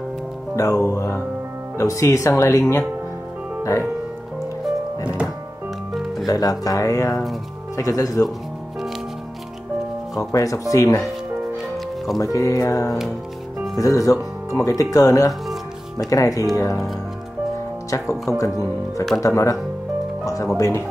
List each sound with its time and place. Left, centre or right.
0.6 s speech: left
5.9 s music: centre
6.2 s speech: left
10.1 s speech: left
12.2 s speech: left
17.8 s speech: left